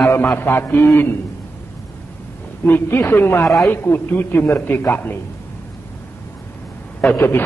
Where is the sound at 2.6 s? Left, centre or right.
Left.